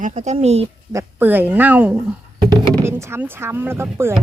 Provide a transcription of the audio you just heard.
เขาจะมีแบบเปื่อยเน่า เป็นช้ำๆแล้วก็เปื่อย